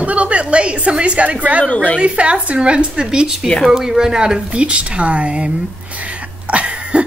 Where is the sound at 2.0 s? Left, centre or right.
Right.